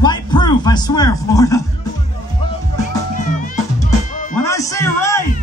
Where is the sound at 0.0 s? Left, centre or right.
Centre.